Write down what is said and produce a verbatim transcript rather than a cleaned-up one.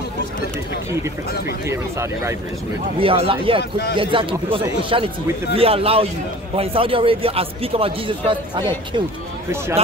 The, the key difference between here and Saudi Arabia is we're We are yeah, exactly, because of Christianity, we allow you. But in Saudi Arabia, I speak about Jesus Christ, I get killed. Christianity.